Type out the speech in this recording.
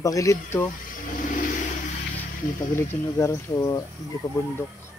Pakilid to. Hindi pakilid yung lugar, so hindi pa bundok.